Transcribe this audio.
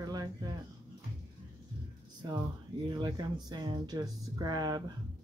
Like that. So you, like I'm saying, just grab.